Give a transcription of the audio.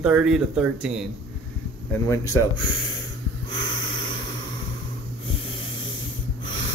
30 to 13. And when so.